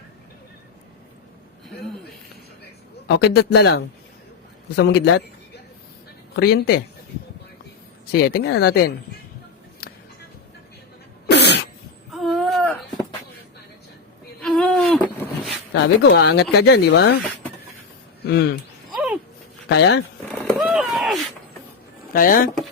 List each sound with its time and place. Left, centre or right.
3.1 s speech: left
6.3 s speech: left
8.1 s speech: left
11.3 s cough: left
12.1 s wail: centre
14.4 s vehicle: centre
15.7 s speech: left
18.2 s a sound: left
18.9 s a sound: centre
19.6 s speech: left
20.6 s a sound: centre
22.1 s speech: left